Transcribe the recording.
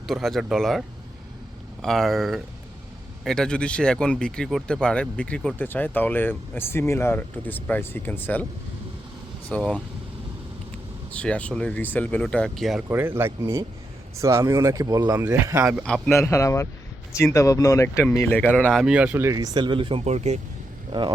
$70,000। আর এটা যদি সে এখন বিক্রি করতে পারে, বিক্রি করতে চায়, তাহলে similar to this price he can sell. So সে আসলে রিসেল ভ্যালুটা কেয়ার করে, like me. So আমি ওনাকে বললাম যে আপনার আর আমার চিন্তা ভাবনা অনেকটা মিলে, কারণ আমি আসলে রিসেল ভ্যালু সম্পর্কে।